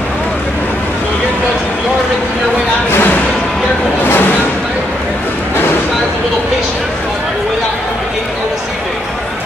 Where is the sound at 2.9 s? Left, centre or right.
Left.